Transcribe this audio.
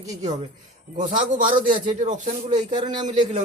কি কি হবে? গসাগু 12 দেওয়া আছে, এটার অপশানগুলো এই কারণে আমি লিখলাম।